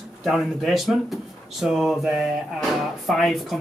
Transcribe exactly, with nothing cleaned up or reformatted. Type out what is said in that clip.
down in the basement. So there are five.